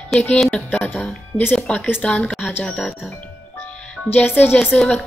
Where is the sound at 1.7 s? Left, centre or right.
Left.